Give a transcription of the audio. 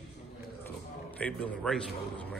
They building race motors, man.